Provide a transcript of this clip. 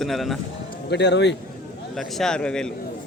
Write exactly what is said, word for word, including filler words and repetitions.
చెప్తున్నారన్న? ఒకటి అరవై. లక్ష అరవై వేలు.